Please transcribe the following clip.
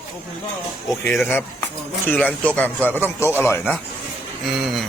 โอเคนะครับ ชื่อร้านโจ๊กกลางซอยก็ต้องโจ๊กอร่อยนะ